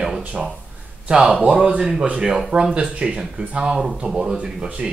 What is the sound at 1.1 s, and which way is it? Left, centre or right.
Speech, centre.